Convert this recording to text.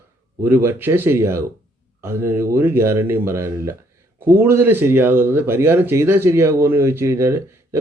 ഒരു പക്ഷേ ശരിയാകും, അതിന് ഒരു ഗ്യാരണ്ടിയും പറയാനില്ല. കൂടുതൽ ശരിയാകുന്നത് പരിഹാരം ചെയ്താൽ ശരിയാകുമോ എന്ന് ചോദിച്ചു കഴിഞ്ഞാൽ.